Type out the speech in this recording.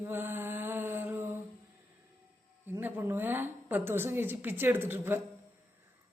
வாரோ. என்ன பண்ணுவேன்? 10 வருஷம் கழிச்சு பிச்சை எடுத்துகிட்டு இருப்பேன்.